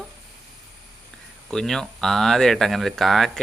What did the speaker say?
കുഞ്ഞു ആദ്യമായിട്ട് അങ്ങനെ ഒരു കാക്ക.